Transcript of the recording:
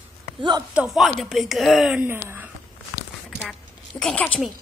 Let the fight begin. Like that. You can't catch me.